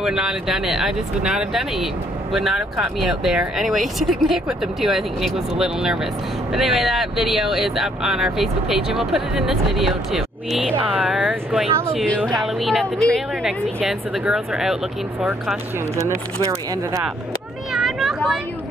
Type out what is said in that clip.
Would not have done it. I just would not have done it. You would not have caught me out there. Anyway, he took Nick with him too. I think Nick was a little nervous. But anyway, that video is up on our Facebook page, and we'll put it in this video too. We are going to Halloween at the trailer next weekend, so the girls are out looking for costumes, and this is where we ended up. Mommy, I'm not going.